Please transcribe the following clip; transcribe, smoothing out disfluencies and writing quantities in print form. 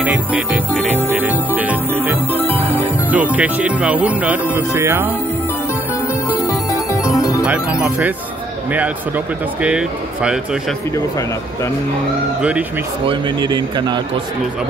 So, Cash-In war 100 ungefähr. Halten wir mal fest, mehr als verdoppelt das Geld. Falls euch das Video gefallen hat, dann würde ich mich freuen, wenn ihr den Kanal kostenlos abonniert.